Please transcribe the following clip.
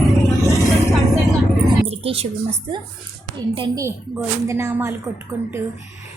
అందరికీ శుభమస్తు. ఏంటండి గోవిందనామాలు కొట్టుకుంటూ.